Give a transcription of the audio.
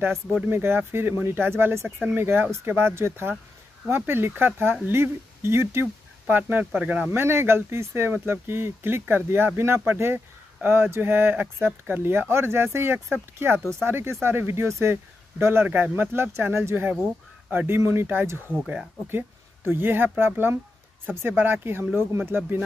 Dashboard में गया, फिर मोनिटाइज वाले सेक्शन में गया, उसके बाद जो था वहाँ पे लिखा था leave YouTube partner programme. मैंने गलती से मतलब कि क्लिक कर दिया, बिना पढ़े जो है एक्सेप्ट कर लिया, और जैसे ही एक्सेप्ट किया तो सारे के सारे वीडियो से डॉलर गायब, मतलब चैनल जो है वो डीमोनिटाइज हो गया। ओके, तो ये है प्रॉब्लम सबसे बड़ा कि हम लोग मतलब बिना।